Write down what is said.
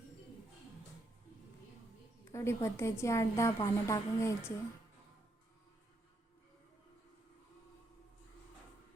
कढीपत्त्याची 8-10 पानं टाकून घ्यायचे.